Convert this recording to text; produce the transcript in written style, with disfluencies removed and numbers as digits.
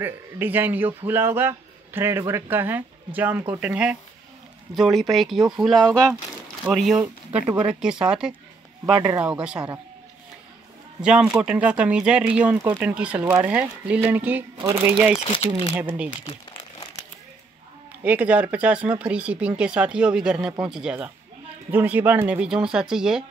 Design यो फूल आओगा, thread work का है, जाम cotton है। जोड़ी पे एक यो फूल आओगा और यो कट वर्क के साथ बॉर्डर आओगा सारा। जाम कॉटन का कमीज है, रियोन कॉटन की सलवार है लीलन की, और भैया इसकी चुन्नी है बंदेज की। 1050 में फ्री शिपिंग के साथ यो भी घर ने पहुंच जाएगा। जुन सी बाण ने भी जुन सा चाहिए।